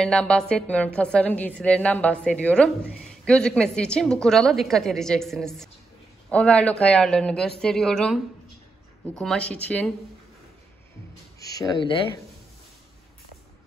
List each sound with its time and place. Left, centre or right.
0.0 s a woman's voice: centre
11.3 s speech: centre